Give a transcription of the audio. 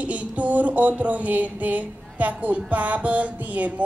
I tur otro hende ta kulpabel di e.